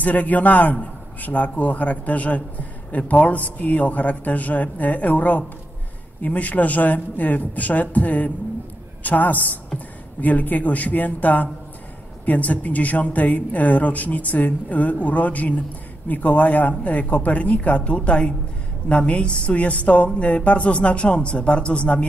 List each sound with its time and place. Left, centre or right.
0.0 s a man's voice: left